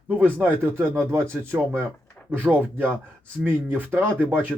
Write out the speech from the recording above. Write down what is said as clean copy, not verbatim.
Ну, ви знаєте, це на 27 жовтня змінні втрати. Бачите,